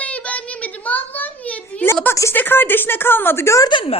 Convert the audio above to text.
Ben yemedim, ablam yedi. Bak işte kardeşine kalmadı, gördün mü?